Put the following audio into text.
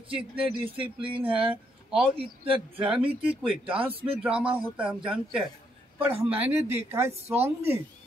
इतने डिसिप्लिन है और इतने ड्रामेटिक वे, डांस में ड्रामा होता है हम जानते हैं, पर मैंने देखा है सॉन्ग में।